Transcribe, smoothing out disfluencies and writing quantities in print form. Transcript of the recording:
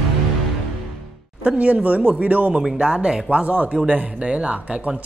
Tất nhiên với một video mà mình đã để quá rõ ở tiêu đề, đấy là cái con.